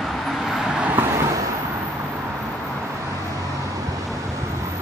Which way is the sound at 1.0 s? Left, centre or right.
Right.